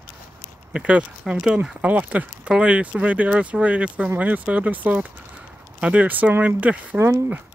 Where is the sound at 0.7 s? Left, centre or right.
Centre.